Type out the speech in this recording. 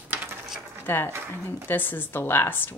That I think this is the last